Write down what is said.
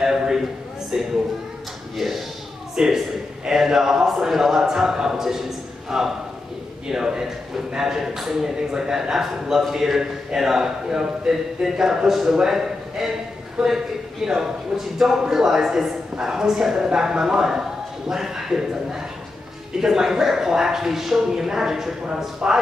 Every single year. Seriously. And also entered a lot of talent competitions, you know, and with magic and singing and things like that. And I absolutely love theater. And, you know, they kind of pushed it away. But you know, what you don't realize is I always kept in the back of my mind, what if I could have done magic? Because my grandpa actually showed me a magic trick when I was 5.